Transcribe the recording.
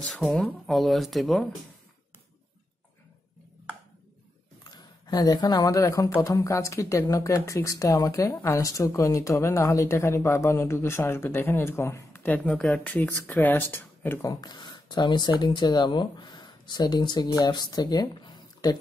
Home always দেব। হ্যাঁ দেখেন, আমাদের এখন প্রথম কাজ কি, টেকনোকেয়ার ট্রিক্সটা আমাকে আনইনস্টল করে নিতে হবে, না হলে এটা খালি বারবার নোটিফিকেশন আসবে। দেখেন এরকম টেকনোকেয়ার ট্রিক্স ক্র্যাশড এরকম। তো আমি সেটিংসে যাব, সেটিংসে গিয়ে অ্যাপস থেকে।